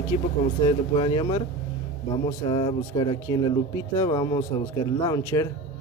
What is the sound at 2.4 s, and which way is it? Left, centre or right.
Speech, centre.